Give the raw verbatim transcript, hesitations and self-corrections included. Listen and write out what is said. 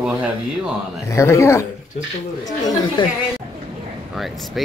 We'll have you on it. There we go. Just a little. All right, space.